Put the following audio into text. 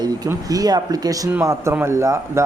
ഈ ആപ്ലിക്കേഷൻ മാത്രമല്ല,